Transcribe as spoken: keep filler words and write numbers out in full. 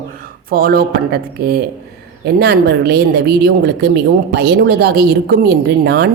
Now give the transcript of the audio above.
Follow பண்ணுறதுக்கு. என்ன அன்பர்களே, இந்த வீடியோ உங்களுக்கு மிகவும் பயனுள்ளதாக இருக்கும் என்று நான்.